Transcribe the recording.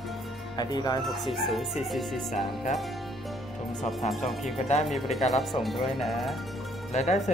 ID Line 6404443 ครับ ชมสอบถามจองคิวกันได้มีบริการรับส่งด้วยนะ รายได้ส่วน